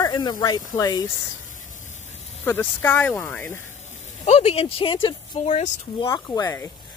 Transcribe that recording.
In the right place for the skyline. Oh, the Enchanted Forest Walkway.